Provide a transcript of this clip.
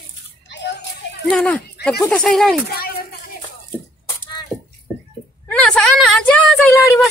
Na, nagpunta sa ilalim. Na, saan na? Andyan sa ilalim.